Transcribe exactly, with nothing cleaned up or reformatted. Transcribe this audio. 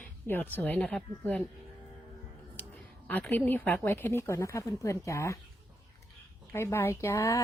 ยอดสวยนะคะเพื่อนๆอาคลิปนี้ฝากไว้แค่นี้ก่อนนะคะเพื่อนๆจ๋า บ๊ายบายจ้า